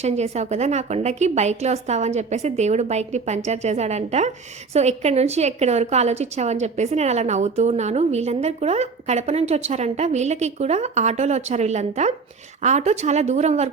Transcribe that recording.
చేసావు కదా, నా కొండకి బైక్లో వస్తావని చెప్పేసి దేవుడు బైక్ని పంచర్ చేశాడంట. సో ఎక్కడి నుంచి ఎక్కడి వరకు ఆలోచించావని చెప్పేసి నేను అలా నవ్వుతూ ఉన్నాను. వీళ్ళందరూ కూడా కడప నుంచి వచ్చారంట. వీళ్ళకి కూడా ఆటోలో వచ్చారు వీళ్ళంతా. ఆటో చాలా దూరం వరకు.